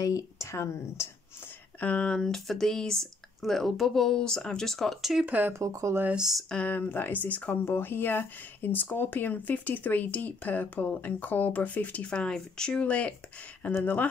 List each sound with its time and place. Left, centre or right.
0.0 s speech: left
1.8 s speech: centre
5.2 s speech: centre
5.5 s speech: right
6.1 s speech: centre
6.5 s speech: centre